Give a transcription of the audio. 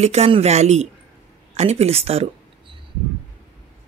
Silicon valley అని పిలుస్తారు.